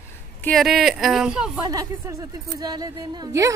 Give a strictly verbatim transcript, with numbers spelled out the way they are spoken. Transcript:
कि अरे आ, बना के सरस्वती पूजा वाले दिन ये।